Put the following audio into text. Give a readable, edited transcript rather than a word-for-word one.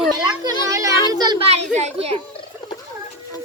এখন চল বাড়ি যাই গিয়ে।